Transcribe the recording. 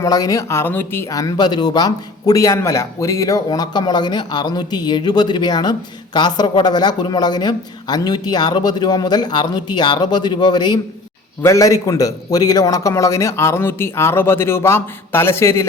മുളകിന് 650 രൂപ. കുടിയാൻമല 1 കിലോ ഉണക്കമുളകിന് 670 രൂപയാണ്. കാസർഗോഡ് വില കുരുമുളകിന് 560 രൂപ മുതൽ 660 രൂപ വരെയും. വെള്ളരിക്കുണ്ട് 1 കിലോ ഉണക്കമുളകിന് 660 രൂപ. തലശ്ശേരിയിലെ